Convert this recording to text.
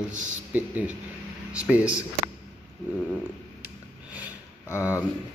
Space.